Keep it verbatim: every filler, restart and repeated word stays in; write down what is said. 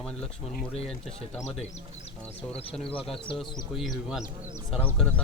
आणि लक्ष्मण मोरे यांच्या शेतामध्ये अ, संरक्षण विभागाचं सुखोई विमान सराव करत.